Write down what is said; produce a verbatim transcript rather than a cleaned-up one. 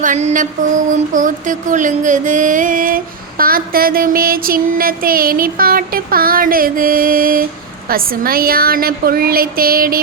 வண்ணப்பூவும் பூத்து குலுங்குது. பார்த்ததுமே சின்ன தேனி பாட்டு பாடுது. பசுமையான புல்லை தேடி.